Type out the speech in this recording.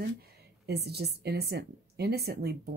Is just innocently.